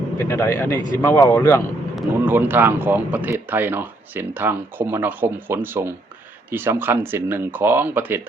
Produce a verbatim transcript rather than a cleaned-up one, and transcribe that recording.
เป็นจั่งใดอันนี้สิมาเว้าเรื่องถนนหนทางของประเทศไทยเนาะเส้นทางคมนาคมขนส่ง ที่สำคัญเส้นหนึ่งของประเทศ